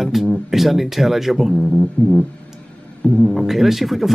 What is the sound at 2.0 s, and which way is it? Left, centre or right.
Music, left.